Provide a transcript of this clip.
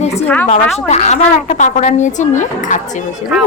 দেখছি ওর বাবার সাথে আবার একটা পাকোড়া নিয়েছে, নিয়ে খাচ্ছে বসে।